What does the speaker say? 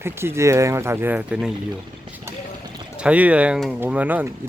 패키지 여행을 다녀야 되는 이유. 자유여행 오면은.